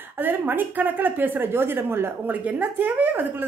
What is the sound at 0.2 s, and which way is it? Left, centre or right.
A woman's voice, right.